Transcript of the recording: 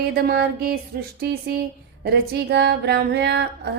वेदमार्गे सृष्टीसी रचिगा ब्राह्मण्या.